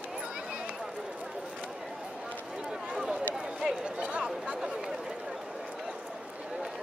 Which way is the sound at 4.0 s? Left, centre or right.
Right.